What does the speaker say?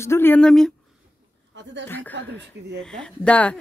Между Ленами. А ты должна их под ручки взять, да? Да.